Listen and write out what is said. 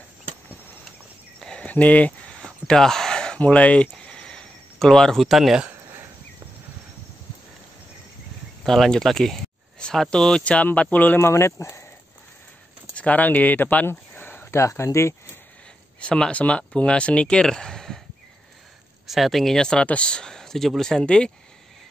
Ini udah mulai keluar hutan ya. Kita lanjut lagi. 1 jam 45 menit. Sekarang di depan udah ganti semak-semak bunga senikir. Saya tingginya 170 cm.